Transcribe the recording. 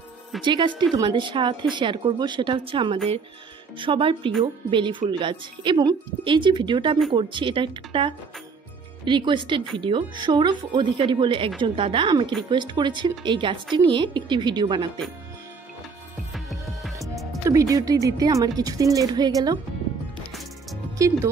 যে গাছটি তোমাদের সাথে শেয়ার করব সেটা হচ্ছে আমাদের সবার প্রিয় বেলি ফুল গাছ। এবং এই যে ভিডিওটা আমি করছি এটা একটা রিকোয়েস্টেড ভিডিও। সৌরভ অধিকারী বলে একজন দাদা আমাকে রিকোয়েস্ট করেছেন এই গাছটি নিয়ে একটি ভিডিও বানাতে। তো ভিডিওটি দিতে আমার কিছুদিন লেট হয়ে গেল, কিন্তু